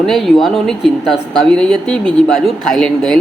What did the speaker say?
યુવાનોની ચિંતા સતાવી રહી હતી. બીજી બાજુ થાઈલેન્ડ ગયેલા.